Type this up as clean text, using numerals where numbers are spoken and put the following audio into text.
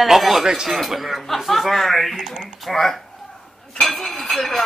老婆，我再亲一回。 5、4、3、2、1，重来。重新一次是吧？